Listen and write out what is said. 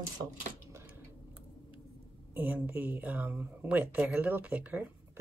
Pencil in the width. They're a little thicker.